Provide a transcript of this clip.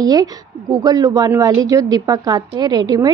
ये गूगल लुबान वाली जो दीपक आते हैं रेडीमेड।